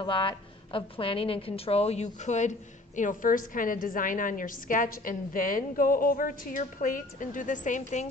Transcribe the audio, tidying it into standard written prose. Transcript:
A lot of planning and control. You could, first kind of design on your sketch and then go over to your plate and do the same thing.